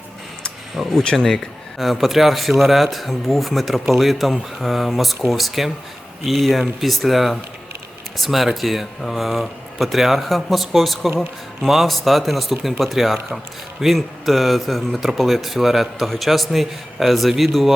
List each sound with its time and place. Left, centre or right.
0.8 s speech: centre
1.8 s speech: centre